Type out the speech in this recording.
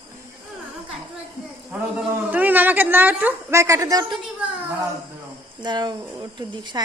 তুমি মামাকে দাও একটু, ভাই কাটে দাও একটু। দাঁড়াও একটু দিক।